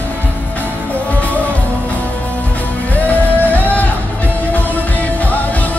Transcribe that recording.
Oh, yeah. If you wanna be part of